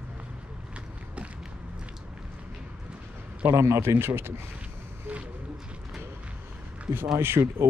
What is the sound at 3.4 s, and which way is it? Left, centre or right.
Speech, right.